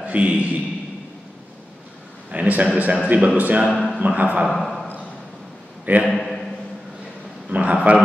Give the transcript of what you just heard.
Fihi. Nah, ini santri-santri bagusnya menghafal, ya, menghafal.